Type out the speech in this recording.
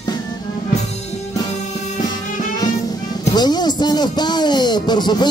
Y ahí están los padres, por supuesto.